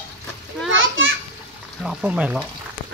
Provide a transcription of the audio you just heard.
Apa melok?